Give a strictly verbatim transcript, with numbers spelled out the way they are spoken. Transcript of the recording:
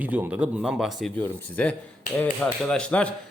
Videomda da bundan bahsediyorum size. Evet arkadaşlar.